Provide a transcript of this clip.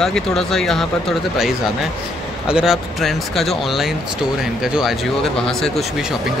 कि थोड़ा सा यहाँ पर थोड़ा सा प्राइस ज़्यादा है। अगर आप ट्रेंड्स का जो ऑनलाइन स्टोर है इनका जो आजियो, अगर वहाँ से कुछ भी शॉपिंग।